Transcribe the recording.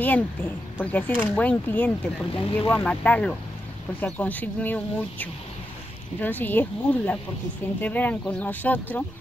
Cliente, porque ha sido un buen cliente, porque han llegado a matarlo, porque ha consumido mucho. Entonces, y es burla, porque se entreveran con nosotros.